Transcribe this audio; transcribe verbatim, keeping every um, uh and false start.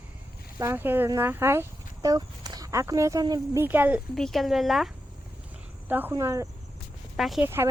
পাখি না খায়। তো এখন এখানে বিকাল বিকালবেলা তখন আর পাখি খাবে।